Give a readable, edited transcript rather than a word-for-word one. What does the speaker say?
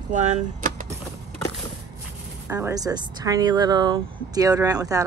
One, what is this? Tiny little deodorant without